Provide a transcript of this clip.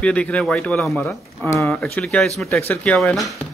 ये देख रहे हैं व्हाइट वाला हमारा, एक्चुअली क्या है इसमें टेक्सचर किया हुआ है ना।